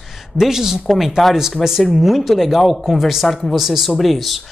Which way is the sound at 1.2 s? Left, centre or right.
Centre.